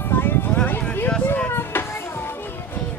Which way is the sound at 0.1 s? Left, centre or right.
Left.